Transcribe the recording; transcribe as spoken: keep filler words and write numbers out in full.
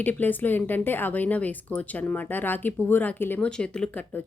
వీటి ప్లేస్లో ఏంటంటే అవైనా వేసుకోవచ్చు అనమాట. రాఖీ పువ్వు రాఖీలేమో చేతులకు కట్టొచ్చు.